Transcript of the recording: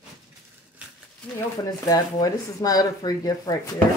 Let me open this bad boy. This is my other free gift right here.